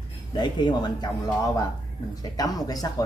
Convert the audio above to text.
Để khi mà mình trồng lọ vào, mình sẽ cắm một cái sắt vào.